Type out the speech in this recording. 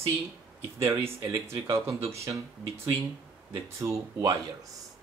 See if there is electrical conduction between the two wires.